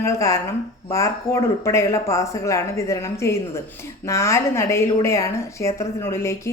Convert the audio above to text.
കാരണം ബാർകോഡ് ഉൾപ്പെടെയുള്ള പാസുകളാണ് വിതരണം ചെയ്യുന്നത്. 4 നടയിലൂടെയാണ് ക്ഷേത്രത്തിനുള്ളിലേക്ക്.